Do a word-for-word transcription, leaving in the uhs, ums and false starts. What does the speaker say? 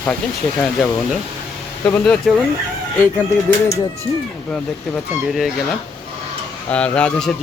থাকে সেখানে যাবো বন্ধুরা। তো বন্ধুরা চলুন এইখান থেকে বেরিয়ে যাচ্ছি, আপনারা দেখতে পাচ্ছেন বেরিয়ে গেলাম। আর রাজহাঁসের।